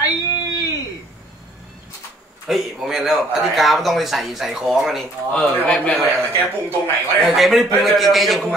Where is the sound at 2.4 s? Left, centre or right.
Centre.